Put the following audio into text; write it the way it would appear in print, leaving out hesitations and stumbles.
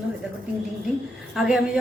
দেখো টিং টিং টিং। আগে আমি।